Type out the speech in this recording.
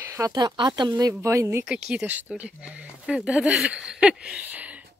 От атомной войны какие-то, что ли? Да-да-да.